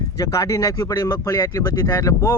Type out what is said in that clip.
જે કાઢી નાખવી પડી મગફળી આટલી બધી થાય એટલે બહુ.